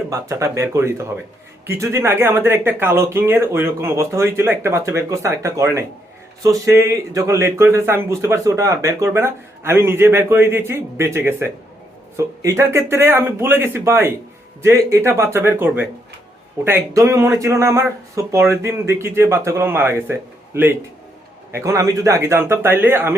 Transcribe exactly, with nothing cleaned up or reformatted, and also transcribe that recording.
বাচ্চাটা বের করে দিতে হবে। কিছুদিন আগে আমাদের একটা কালো কিং এর ওই রকম অবস্থা হয়েছিল, একটা বাচ্চা বের করছে, আরেকটা করে নাই। সো সে যখন লেট করে ফেলছে, আমি বুঝতে পারছি ওটা আর বের করবে না, আমি নিজে বের করে দিয়েছি, বেঁচে গেছে। সো এটার ক্ষেত্রে আমি ভুলে গেছি ভাই যে এটা বাচ্চা বের করবে, ওটা একদমই মনে ছিল না আমার। সো পরের দিন দেখি যে বাচ্চাগুলো মারা গেছে লেট। এখন আমি যদি আগে জানতাম তাইলে আমি।